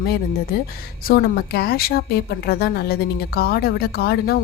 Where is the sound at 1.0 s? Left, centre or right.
Left.